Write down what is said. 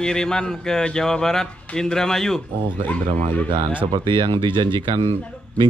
Pengiriman ke Jawa Barat, Indramayu. Oh, ke Indramayu kan. Seperti yang dijanjikan.